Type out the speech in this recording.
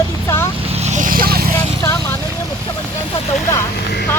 पद्धतीचा मुख्यमंत्र्यांचा, माननीय मुख्यमंत्र्यांचा दौरा हा.